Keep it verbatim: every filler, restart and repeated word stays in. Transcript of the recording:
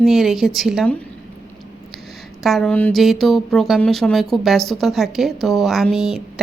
নিয়ে রেখেছিলাম, কারণ যেহেতু প্রোগ্রামের সময় খুব ব্যস্ততা থাকে, তো আমি।